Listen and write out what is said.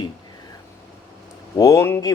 ஓங்கி.